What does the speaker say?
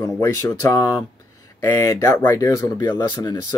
Going to waste your time. And that right there is going to be a lesson in itself.